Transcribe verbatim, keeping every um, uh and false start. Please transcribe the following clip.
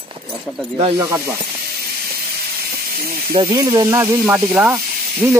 இந்த இங்கே காட்டுப்பா. இந்த வீல் வேணும்னா வீல் மாட்டிக்கலாம். வீல்.